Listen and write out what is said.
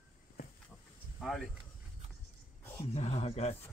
Allez. Na, geil.